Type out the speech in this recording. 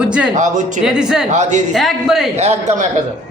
বুঝছেন? হ্যাঁ, বুঝছি। দিয়ে দিছেন? হ্যাঁ, দিয়ে দিছি। একবারে। একদম 1000।